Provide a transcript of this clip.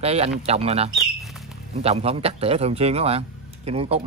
Cái anh chồng này nè, anh chồng không chắc tỉa thường xuyên các bạn, chứ nuôi cốt.